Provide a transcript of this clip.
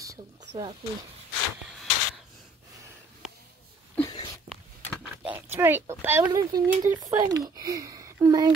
So crappy. That's right, powerlifting is funny. My